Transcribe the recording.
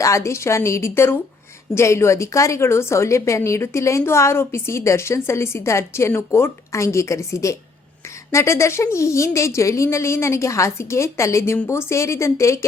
ಆದೇಶ ನೀಡಿದ್ದರೂ ಜೈಲು ಅಧಿಕಾರಿಗಳು ಸೌಲಭ್ಯ ನೀಡುತ್ತಿಲ್ಲ ಎಂದು ಆರೋಪಿಸಿ ದರ್ಶನ್ ಸಲ್ಲಿಸಿದ್ದ ಅರ್ಜಿಯನ್ನು ಕೋರ್ಟ್ ಅಂಗೀಕರಿಸಿದೆ. ನಟ ದರ್ಶನ್ ಈ ಹಿಂದೆ ಜೈಲಿನಲ್ಲಿ ನನಗೆ ಹಾಸಿಗೆ, ತಲೆದಿಂಬು ಸೇರಿದಂತೆ.